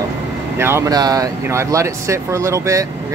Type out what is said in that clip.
Now I'm gonna, you know, I've let it sit for a little bit.